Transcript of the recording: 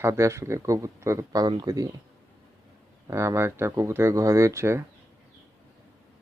ছাদে আসলে কবুতর পালন করি। আমার একটা কবুতরের ঘর রয়েছে।